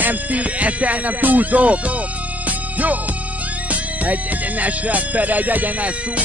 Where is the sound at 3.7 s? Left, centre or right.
Right.